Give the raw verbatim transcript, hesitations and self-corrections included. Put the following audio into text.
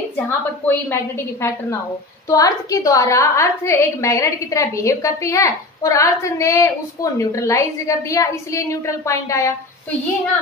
जहां पर कोई मैग्नेटिक इफेक्ट ना हो। तो अर्थ के द्वारा अर्थ एक मैग्नेट की तरह बिहेव करती है और अर्थ ने उसको न्यूट्रलाइज कर दिया, इसलिए न्यूट्रल पॉइंट आया। तो ये है।